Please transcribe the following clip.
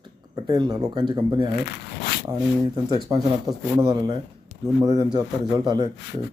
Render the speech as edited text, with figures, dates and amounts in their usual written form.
पटेल लोकांची कंपनी आहे आणि त्यांचं एक्सपान्शन आत्ताच पूर्ण झालेलं आहे. जूनमध्ये त्यांचे आत्ता रिझल्ट आले. ते.